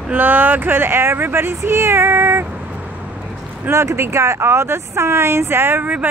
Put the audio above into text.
Look, everybody's here. Look, they got all the signs. Everybody.